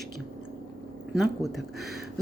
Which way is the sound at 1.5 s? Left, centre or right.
Centre.